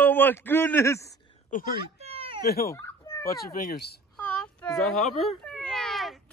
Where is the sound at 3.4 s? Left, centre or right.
Left.